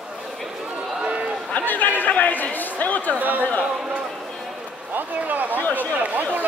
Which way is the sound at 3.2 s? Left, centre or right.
Right.